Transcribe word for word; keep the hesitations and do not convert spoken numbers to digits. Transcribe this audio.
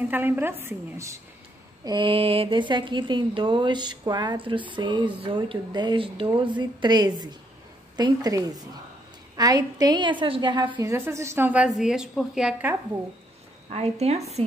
Lembrancinhas. É, desse aqui tem dois, quatro, seis, oito, dez, doze, treze. Tem treze. Aí tem essas garrafinhas, essas estão vazias porque acabou. Aí tem assim.